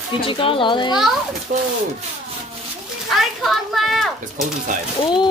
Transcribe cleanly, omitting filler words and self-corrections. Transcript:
Did you go lolly? It's closed. I can't laugh. There's clothes inside.